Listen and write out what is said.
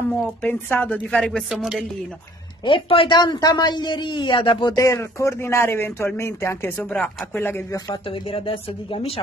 Pensato di fare questo modellino. E poi tanta maglieria da poter coordinare eventualmente anche sopra a quella che vi ho fatto vedere adesso di camicia.